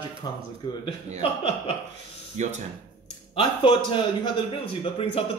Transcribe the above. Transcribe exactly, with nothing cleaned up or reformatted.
Puns are good. Yeah. Your turn. I thought uh, you had the ability that brings out the